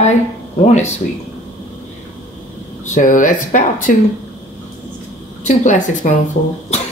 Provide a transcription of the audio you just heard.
I want it sweet. So that's about two plastic spoonfuls.